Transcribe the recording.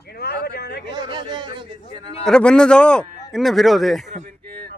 अरे बनने जाओ, इनने फिरो थे।